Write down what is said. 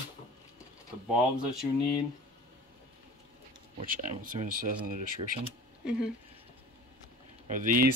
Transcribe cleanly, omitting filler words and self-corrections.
The bulbs that you need, which I'm assuming it says in the description, are these.